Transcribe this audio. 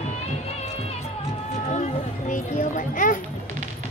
Video बना।